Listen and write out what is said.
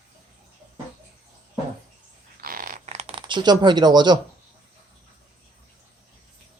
7.8기라고 하죠?